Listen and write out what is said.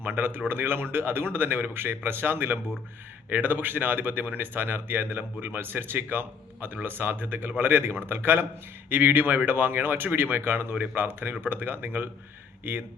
മണ്ഡലത്തിലുടനീളമുണ്ട്. അതുകൊണ്ട് തന്നെ ഒരുപക്ഷെ പ്രശാന്ത് നിലമ്പൂർ ഇടതുപക്ഷ ജനാധിപത്യ മുന്നണി സ്ഥാനാർത്ഥിയായ നിലമ്പൂരിൽ മത്സരിച്ചേക്കാം. അതിനുള്ള സാധ്യതകൾ വളരെയധികമാണ്. തൽക്കാലം ഈ വീഡിയോയുമായി വിടവാങ്ങുകയാണ്. മറ്റൊരു വീഡിയോയുമായി കാണുന്നവരെ പ്രാർത്ഥനയിൽ ഉൾപ്പെടുത്തുക. നിങ്ങൾ ഈ